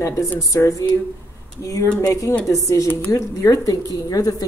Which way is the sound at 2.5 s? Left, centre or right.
Left.